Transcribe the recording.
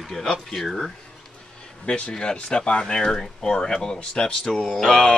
Get up here. Basically, you got to step on there or have a little step stool.